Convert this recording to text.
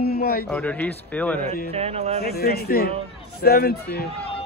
My. Oh, dude, he's feeling it. 10, 11, 16, 17.